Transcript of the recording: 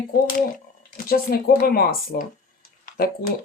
Часникове масло. Таку.